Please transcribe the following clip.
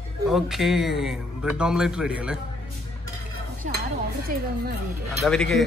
Okay, bread omelette ready അല്ലേ? പക്ഷെ ആര് ഓർഡർ ചെയ്തതെന്ന് അറിയില്ല. അതവർക്ക്.